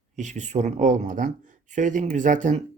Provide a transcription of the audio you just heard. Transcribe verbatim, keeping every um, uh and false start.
Hiçbir sorun olmadan. Söylediğim gibi zaten.